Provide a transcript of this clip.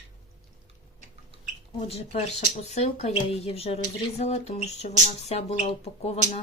Отже, перша посилка, я її вже розрізала, тому що вона вся була упакована.